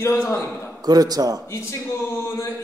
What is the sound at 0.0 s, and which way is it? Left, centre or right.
Speech, left.